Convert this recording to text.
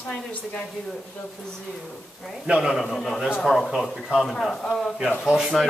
Schneider's the guy who built the zoo, right? No, that's Karl Koch, the commandant. Oh, okay. Yeah, Paul Schneider.